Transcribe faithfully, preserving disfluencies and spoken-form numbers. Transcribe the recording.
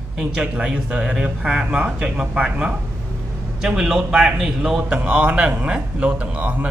យើងចុចកន្លែង user area path មកចុចមកបាច់មកអញ្ចឹងវា load បែបនេះ load ទាំងអស់ហ្នឹងណា load ទាំងអស់ហ្នឹង។